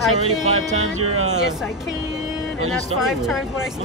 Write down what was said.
Already 5 times your. Yes, I can. And that's 5 times what I.